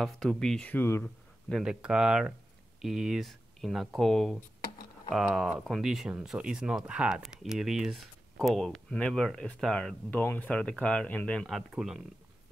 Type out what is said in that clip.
Have to be sure that the car is in a cold condition, so it's not hot, it is cold. Never start, don't start the car and then add coolant.